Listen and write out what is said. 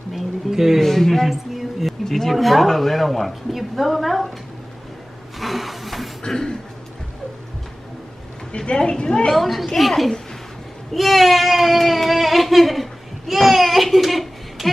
May the dear Lord bless you. Gigi, blow the little one. Can you blow him out? Did Daddy do it? Not yet. Yay! Yay!